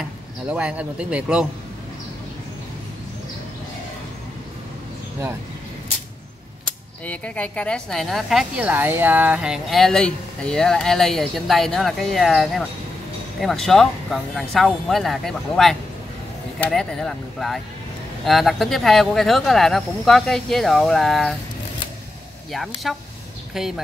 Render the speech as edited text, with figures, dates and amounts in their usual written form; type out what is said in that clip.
Lỗ ban in bằng tiếng Việt luôn. Rồi. Thì cái cây Cadex này nó khác với lại hàng Eli, thì là Eli ở trên đây nó là cái mặt số, còn đằng sau mới là cái mặt lỗ ban. Thì Cadex này nó làm ngược lại. Đặc tính tiếp theo của cây thước đó là nó cũng có cái chế độ là giảm sóc khi mà.